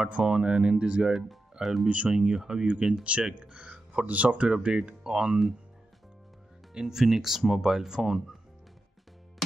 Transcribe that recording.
Smartphone, and in this guide I will be showing you how you can check for the software update on Infinix mobile phone.